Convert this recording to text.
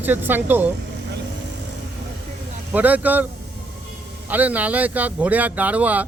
सांगतो, पडळकर, अरे नालायका, घोड्या, गाढवा.